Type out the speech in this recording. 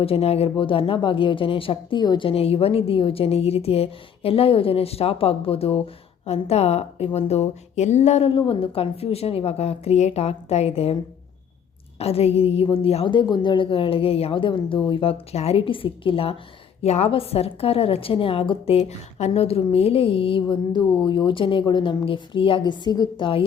ಯೋಜನೆ ಆಗಿರ್ಬೋದು, ಅನ್ನಭಾಗ್ಯ ಯೋಜನೆ, ಶಕ್ತಿ ಯೋಜನೆ, ಯುವನಿಧಿ ಯೋಜನೆ, ಈ ರೀತಿಯ ಎಲ್ಲ ಯೋಜನೆ ಸ್ಟಾಪ್ ಆಗ್ಬೋದು ಅಂತ ಈ ಒಂದು ಎಲ್ಲರಲ್ಲೂ ಒಂದು ಕನ್ಫ್ಯೂಷನ್ ಇವಾಗ ಕ್ರಿಯೇಟ್ ಆಗ್ತಾ ಇದೆ. ಆದರೆ ಈ ಒಂದು ಯಾವುದೇ ಗೊಂದಲಗಳಿಗೆ ಯಾವುದೇ ಒಂದು ಇವಾಗ ಕ್ಲಾರಿಟಿ ಸಿಕ್ಕಿಲ್ಲ. ಯಾವ ಸರ್ಕಾರ ರಚನೆ ಆಗುತ್ತೆ ಅನ್ನೋದ್ರ ಮೇಲೆ ಈ ಒಂದು ಯೋಜನೆಗಳು ನಮಗೆ ಫ್ರೀಯಾಗಿ ಸಿಗುತ್ತಾ?